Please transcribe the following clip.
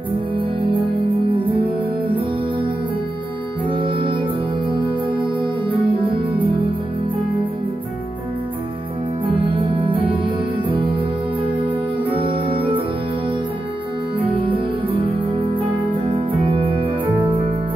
(no speech)